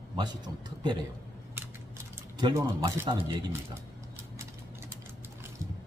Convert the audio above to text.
맛이 좀 특별해요. 결론은 맛있다는 얘기입니다.